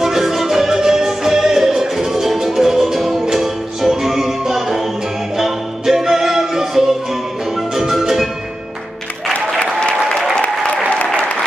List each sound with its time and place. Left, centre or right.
0.0 s music: centre
9.6 s applause: left